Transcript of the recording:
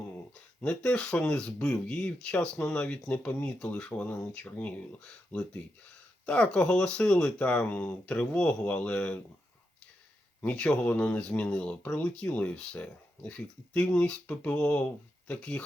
Не те, що не збив, її вчасно навіть не помітили, що вона на Чернігів летить. Так, оголосили там тривогу, але нічого воно не змінило. Прилетіло і все. Ефективність ППО в таких